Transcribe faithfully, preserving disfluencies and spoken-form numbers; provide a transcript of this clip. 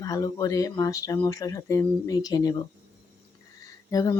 ভালো করে মাছটা মশলার সাথে মেখে নেব। যখন।